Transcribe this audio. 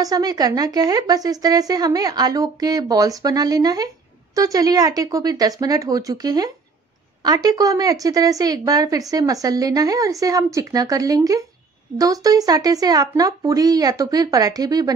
बस हमें करना क्या है, बस इस तरह से हमें आलू के बॉल्स बना लेना है। तो चलिए आटे को भी 10 मिनट हो चुके हैं। आटे को हमें अच्छी तरह से एक बार फिर से मसल लेना है और इसे हम चिकना कर लेंगे। दोस्तों, इस आटे से आप ना पूरी या तो फिर पराठे भी बना